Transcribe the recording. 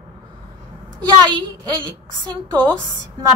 E aí ele sentou-se na